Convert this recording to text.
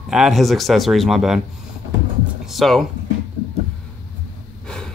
Add his accessories, my bad. So,